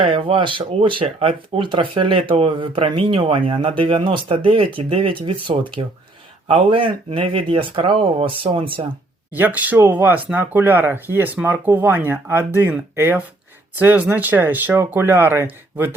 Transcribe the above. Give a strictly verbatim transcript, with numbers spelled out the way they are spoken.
Ваші очі від ультрафіолетового випромінювання на дев'яносто дев'ять і дев'ять відсотків, але не від яскравого сонця. Якщо у вас на окулярах є маркування один F, це означає, що окуляри.